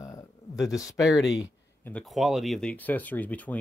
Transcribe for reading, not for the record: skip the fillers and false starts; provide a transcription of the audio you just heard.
The disparity in the quality of the accessories between